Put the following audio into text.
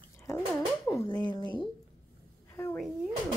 Hello, Lily. How are you?